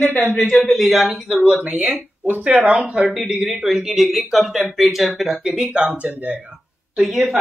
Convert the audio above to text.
Temperature पे ले जाने की जरूरत नहीं है, उससे around 30 degree 20 degree कम टेम्परेचर पे रख के भी काम चल जाएगा। तो ये।